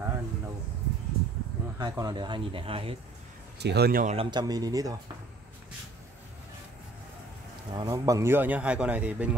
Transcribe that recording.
Khá là lâu. Hai con là đều 2002 hết, chỉ hơn nhau là 500 ml thôi. Đó, nó bằng nhựa nhá, hai con này thì bên.